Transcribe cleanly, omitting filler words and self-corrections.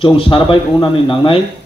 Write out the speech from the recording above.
Chung survive ongnani nangnai.